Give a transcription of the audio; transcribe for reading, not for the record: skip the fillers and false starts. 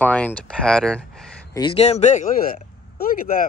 Find pattern. He's getting big. Look at that. Look at that.